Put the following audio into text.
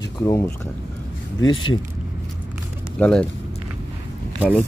De cromos, cara. Vice, galera. Falou.